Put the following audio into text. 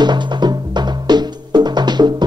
(no speech)